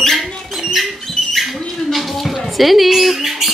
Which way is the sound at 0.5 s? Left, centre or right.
Centre.